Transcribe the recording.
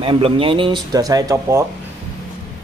Emblemnya ini sudah saya copot.